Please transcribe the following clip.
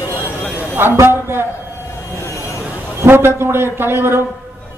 அன்பார்ந்த கூட்டத்தினுடைய தலைவரும்.